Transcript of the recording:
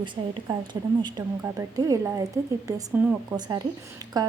Side కాల్చడం ఇష్టం కాబట్టి ఇలా అయితే తిప్పేసుకుని ఒక్కోసారి.